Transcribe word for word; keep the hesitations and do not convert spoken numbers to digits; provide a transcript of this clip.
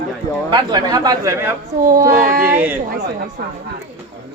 บ้านสวยไหมครับ บ้านสวยไหมครับ สวยสวยสวยสวย